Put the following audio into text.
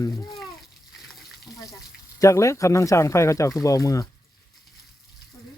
ของไผจ้ะ จักแล้ว คันทางช่างไฟเขาเจ้าคือบ่เอาเมือ